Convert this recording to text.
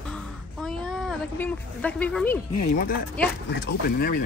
Oh yeah, that could be for me. Yeah, you want that? Yeah. Look, it's open and everything.